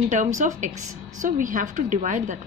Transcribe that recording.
In terms of x. So we have to divide that.